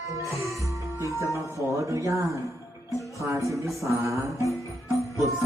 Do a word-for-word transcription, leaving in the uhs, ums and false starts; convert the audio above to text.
จึงจะมาขออนุญาต พาชินิสา บุตร